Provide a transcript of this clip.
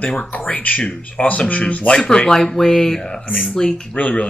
They were great shoes, awesome shoes, lightweight. Super lightweight, yeah, I mean, sleek. Really, really